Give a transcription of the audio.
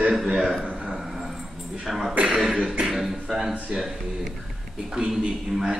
Serve diciamo, a proteggerti dall'infanzia e quindi immagino.